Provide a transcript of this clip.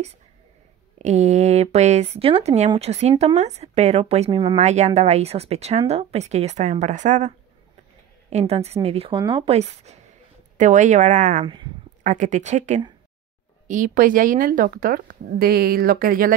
Pues yo no tenía muchos síntomas, pero pues mi mamá ya andaba ahí sospechando pues que yo estaba embarazada. Entonces me dijo, no, pues te voy a llevar a que te chequen. Y pues ya ahí en el doctor, de lo que yo le